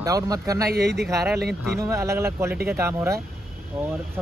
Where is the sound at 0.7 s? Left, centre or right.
Right.